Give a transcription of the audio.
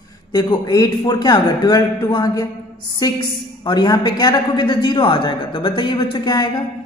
देखो 8 4 क्या हो गया, 12 2 आ गया, 6, और यहाँ पे क्या रखोगे तो 0 आ जाएगा। तो बताइए बच्चों क्या आएगा?